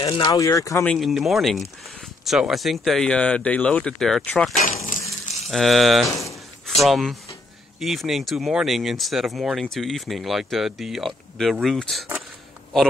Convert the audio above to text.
And now you're coming in the morning. So I think they loaded their truck from evening to morning instead of morning to evening, like the route.